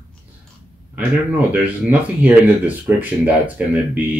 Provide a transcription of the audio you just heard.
I don't know. There's nothing here in the description that's going to be